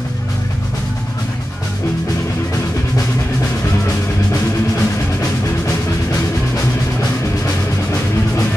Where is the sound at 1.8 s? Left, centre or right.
Left.